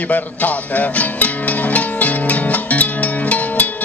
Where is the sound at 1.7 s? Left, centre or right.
Left.